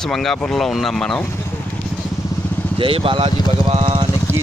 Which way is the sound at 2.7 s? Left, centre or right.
Right.